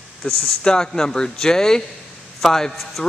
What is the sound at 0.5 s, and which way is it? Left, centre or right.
Speech, centre.